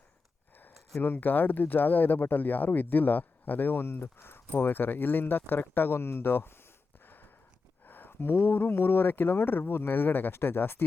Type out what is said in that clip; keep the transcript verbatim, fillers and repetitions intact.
ಇಲ್ಲೊಂದು ಗಾಡ್ದು ಜಾಗ ಇದೆ, ಬಟ್ ಅಲ್ಲಿ ಯಾರೂ ಇದ್ದಿಲ್ಲ. ಅದೇ ಒಂದು ಹೋಗ್ಬೇಕಾರೆ ಇಲ್ಲಿಂದ ಕರೆಕ್ಟಾಗಿ ಒಂದು ಮೂರು ಮೂರುವರೆ ಕಿಲೋಮೀಟ್ರ್ ಇರ್ಬೋದು ಮೇಲ್ಗಡೆಗೆ ಅಷ್ಟೇ, ಜಾಸ್ತಿ.